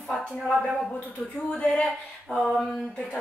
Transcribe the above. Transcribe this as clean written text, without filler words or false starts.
Infatti non l'abbiamo potuto chiudere perché.